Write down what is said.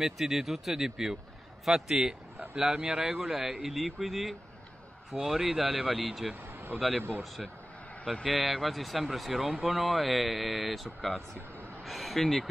Metti di tutto e di più. Infatti la mia regola è i liquidi fuori dalle valigie o dalle borse, perché quasi sempre si rompono e sono cazzi. Quindi.